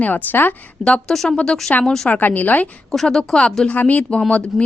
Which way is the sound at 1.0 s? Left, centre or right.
Centre.